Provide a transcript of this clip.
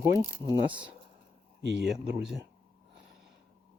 Огонь у нас є, друзі.